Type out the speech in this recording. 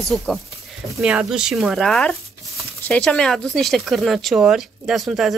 Zucă. Mi-a adus și mărar. Și aici mi-a adus niște cârnăciori. De sunt.